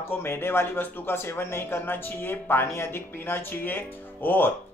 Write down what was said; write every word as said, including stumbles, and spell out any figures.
आपको मैदे वाली वस्तु का सेवन नहीं करना चाहिए, पानी अधिक पीना चाहिए और।